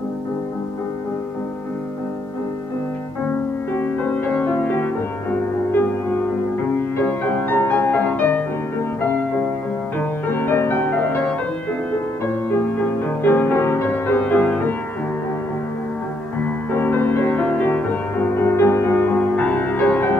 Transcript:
(no speech)